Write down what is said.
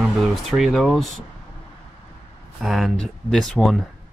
Remember, there was three of those, and this one.